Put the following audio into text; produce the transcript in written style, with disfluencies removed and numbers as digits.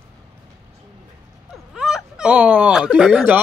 哦，斷咗。